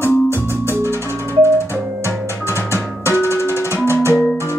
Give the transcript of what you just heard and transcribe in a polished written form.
(no speech)